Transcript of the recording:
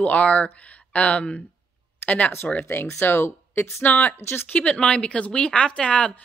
are, and that sort of thing. So it's not, just keep it in mind because we have to have